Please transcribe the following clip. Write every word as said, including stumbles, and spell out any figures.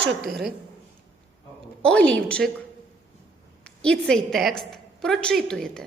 чотири, олівчик. І цей текст прочитуєте.